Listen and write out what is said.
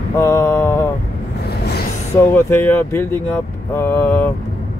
So they are building up.